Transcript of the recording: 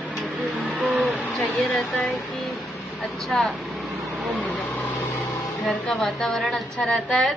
क्योंकि उनको चाहिए रहता है कि अच्छा वो मिले, घर का वातावरण अच्छा रहता है।